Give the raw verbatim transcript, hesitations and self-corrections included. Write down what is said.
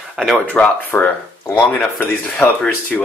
I know it dropped for long enough for these developers to